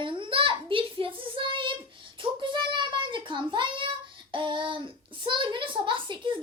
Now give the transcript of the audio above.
Bir fiyatı sahip. Çok güzeller bence kampanya. Salı günü sabah 8.